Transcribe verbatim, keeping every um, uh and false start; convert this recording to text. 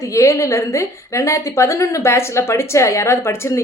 ஏழுலேருந்து ரெண்டாயிரத்தி பதினொன்று பேட்சில் படித்த யாராவது படிச்சிருந்தீங்க.